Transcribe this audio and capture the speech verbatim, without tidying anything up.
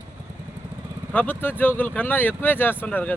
ప్రభుత్వ ఉద్యోగుల కన్నా ఎక్కువే చేస్తున్నారు కదా.